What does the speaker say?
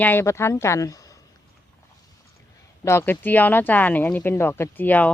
ญ่บ่ทันกัน ดอกกระเจียวเนาะจ้านี่อันนี้เป็นดอกกระเจียว